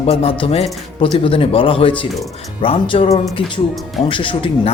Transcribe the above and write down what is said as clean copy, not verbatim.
সংবাদ মাধ্যমে প্রতিবেদনে বলা হয়েছিল, রামচরণ কিছু অংশ শুটিং না।